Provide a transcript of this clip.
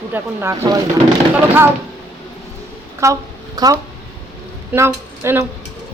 এখন না খাওয়াই ভালো। চলো খাও খাও খাও, নাও এ নাও।